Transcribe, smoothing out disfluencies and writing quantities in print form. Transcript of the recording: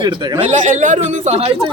എല്ലാരും ഒന്ന് സഹായിച്ചു.